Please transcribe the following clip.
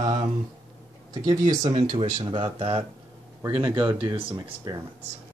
To give you some intuition about that, we're going to go do some experiments.